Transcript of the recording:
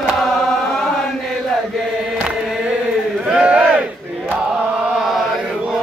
आने लगे। प्यार।